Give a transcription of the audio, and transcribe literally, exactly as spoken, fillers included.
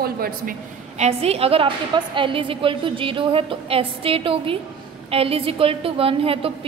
Words में। ऐसे ही अगर आपके पास L is equal to zero है तो एस स्टेट होगी, L is equal to one है तो।